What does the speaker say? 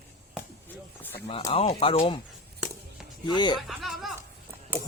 กลับมาเอ้าปาโดม พี่ โอ้โห